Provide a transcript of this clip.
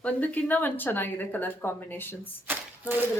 ಒಂದಕ್ಕಿಂತ ಒಂದು ಚೆನ್ನಾಗಿದೆ ಕಲರ್ ಕಾಂಬಿನೇಷನ್ಸ್ ನೋಡಿದ್ರೆ.